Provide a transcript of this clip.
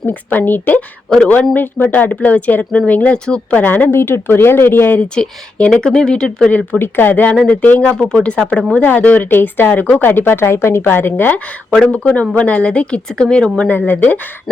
Mix பண்ணிவிட்டு ஒரு 1 minute மட்டும் அடுப்பில் வச்சு இறக்கணும்னு வைங்களேன், சூப்பரான பீட்ரூட் பொரியல் ரெடி ஆயிருச்சு. எனக்குமே பீட்ரூட் பொரியல் பிடிக்காது, ஆனால் இந்த தேங்காய் பூ போட்டு சாப்பிடும் போது அது ஒரு டேஸ்ட்டாக இருக்கும். கண்டிப்பாக ட்ரை பண்ணி பாருங்கள். உடம்புக்கும் ரொம்ப நல்லது, கிட்ஸுக்குமே ரொம்ப நல்லது.